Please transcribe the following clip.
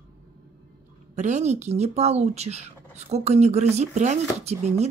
Пряники не получишь. Сколько ни грызи, пряники тебе не